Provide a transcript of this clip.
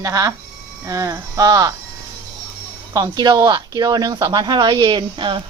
นะคะ ก็ ของกิโลอ่ะ กิโลหนึ่ง2,500 เยนเออ